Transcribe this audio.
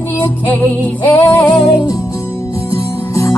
The UK.